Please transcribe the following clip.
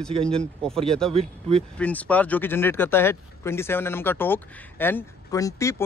का engine offer किया था with twin spark, जो कि जनरेट करता है 27 Nm का टॉर्क एंड 20.